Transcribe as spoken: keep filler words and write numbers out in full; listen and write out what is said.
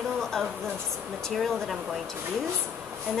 Of the material that I'm going to use, and